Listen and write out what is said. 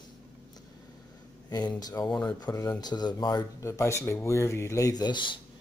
And I want to put it into the mode that basically wherever you leave this,